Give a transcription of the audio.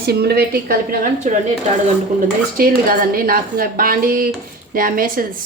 సిమ్లు పెట్టి కలిపినా కానీ చూడండి ఎట్లా అడుగంటుకుంటుంది. స్టీల్ కాదండి, నాకు బాండి డ్యామేజ్.